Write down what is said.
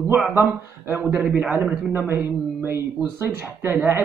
معظم مدربي العالم. نتمنى ما يصيبش حتى لاعب.